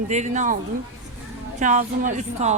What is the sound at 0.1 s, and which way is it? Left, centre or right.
Speech, right.